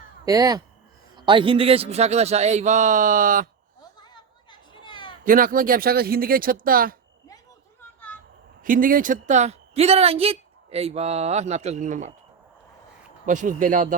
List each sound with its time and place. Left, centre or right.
0.3 s speech: centre; by 3.5 s right
4.0 s a sound: centre
5.2 s speech: right
8.6 s speech: right
13.2 s speech: right